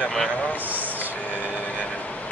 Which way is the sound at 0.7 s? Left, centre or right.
Right.